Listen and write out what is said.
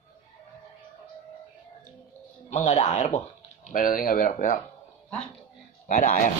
Emang nggak ada air, po? Padahal tadi nggak berak-berak. Hah? Nggak ada air.